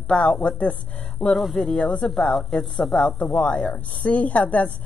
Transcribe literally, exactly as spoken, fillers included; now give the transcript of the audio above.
About what this little video is about. It's about the wire. See how that's